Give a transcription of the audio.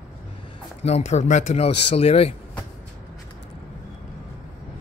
Non permettono salire.